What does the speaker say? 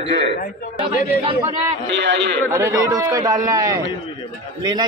अरे रेट उसका डालना है, लेना।